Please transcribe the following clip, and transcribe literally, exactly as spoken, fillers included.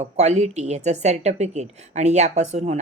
Quality, याचं certificate आणि यापासून होणार.